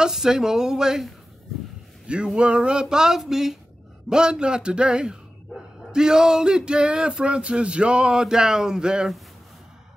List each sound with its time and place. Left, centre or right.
0.1 s speech: centre
2.3 s speech: right; by 3.5 s centre
4.1 s speech: right